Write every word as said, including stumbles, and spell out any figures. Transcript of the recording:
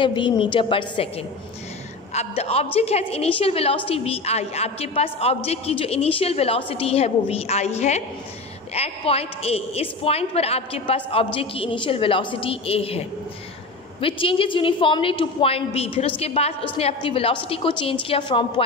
V meter per second. अब the object has initial velocity v i. आपके पास object की जो इनिशियल velocity है वो वी आई है। At point A, इस पॉइंट पर आपके पास ऑब्जेक्ट की initial velocity A है, which changes uniformly to point B. फिर उसके बाद उसने अपनी वेलोसिटी को चेंज किया फ्रॉम।